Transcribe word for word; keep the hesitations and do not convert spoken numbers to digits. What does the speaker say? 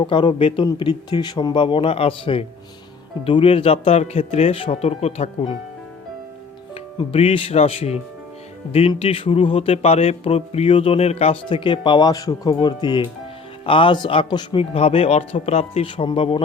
কারো বেতন বৃদ্ধির সম্ভাবনা আছে। দূরের যাত্রার ক্ষেত্রে সতর্ক থাকুন। বৃষ রাশি, দিনটি শুরু হতে পারে প্রিয়জনের কাছ থেকে পাওয়া সুখবর দিয়ে। আজ আকস্মিকভাবে অর্থপ্রাপ্তির সম্ভাবনা।